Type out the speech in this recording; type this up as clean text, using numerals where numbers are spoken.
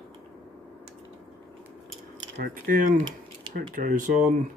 Back in, that goes on.